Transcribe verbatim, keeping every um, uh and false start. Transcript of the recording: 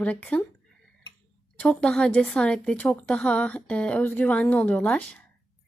Bırakın. Çok daha cesaretli, çok daha e, özgüvenli oluyorlar.